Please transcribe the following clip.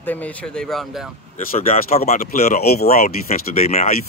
They made sure they brought him down. Yes, sir, guys. Talk about the play of the overall defense today, man. How you